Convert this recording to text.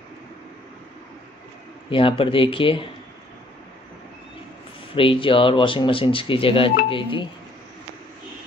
यहाँ पर देखिए फ्रिज और वॉशिंग मशीन की जगह दी गई थी।